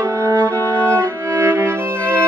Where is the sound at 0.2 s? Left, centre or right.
Right.